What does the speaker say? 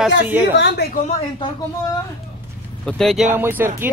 Así llegan. Van, ve, ¿cómo? Entonces, ¿cómo va? Ustedes llegan muy cerquita.